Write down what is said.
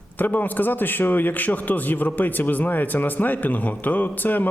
Треба вам сказати, що якщо хто з європейців і знається на снайпінгу, то це,